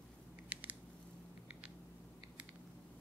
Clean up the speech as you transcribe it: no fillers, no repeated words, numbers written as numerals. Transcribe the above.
(no speech)